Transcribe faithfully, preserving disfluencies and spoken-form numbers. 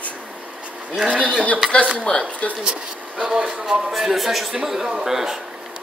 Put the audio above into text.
Не-не-не, не, пускай снимает, пускай снимает. Все, все еще снимает, да? Конечно.